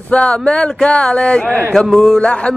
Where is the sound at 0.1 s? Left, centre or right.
Left.